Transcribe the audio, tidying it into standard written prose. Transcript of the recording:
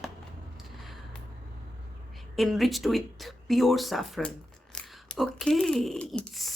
Enriched with pure saffron. Okay, it's